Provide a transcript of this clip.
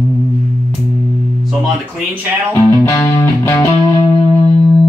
So I'm on the clean channel.